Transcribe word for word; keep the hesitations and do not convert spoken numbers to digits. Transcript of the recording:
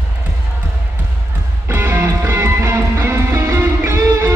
(no speech)